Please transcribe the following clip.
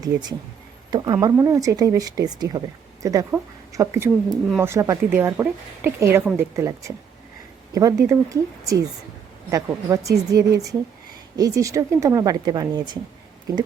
দিয়েছি। তো আমার মনে হচ্ছে এটাই বেশ টেস্টি হবে। তো দেখো সব কিছু মশলাপাতি দেওয়ার পরে ঠিক এইরকম দেখতে লাগছে। এবার দিয়ে দেবো কি চিজ। দেখো এবার চিজ দিয়ে দিয়েছি। এই চিজটাও কিন্তু আমরা বাড়িতে বানিয়েছি, কিন্তু।